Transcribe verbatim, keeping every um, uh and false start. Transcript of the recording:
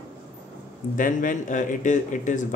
Then when uh, it is it is.